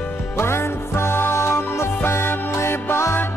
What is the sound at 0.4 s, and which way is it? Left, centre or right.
Music, left.